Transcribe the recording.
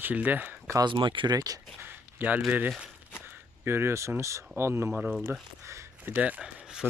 Şekilde kazma kürek gelberi görüyorsunuz, 10 numara oldu. Bir de.